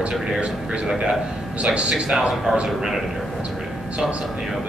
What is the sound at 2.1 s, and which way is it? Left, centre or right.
Speech, centre.